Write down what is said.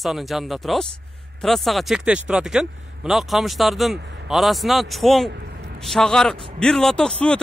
Трассанын жанында турабыз. Трассага чектешип турат экен. Мына камыштардын арасынан чоң шагарык, бир лоток суу өтөт.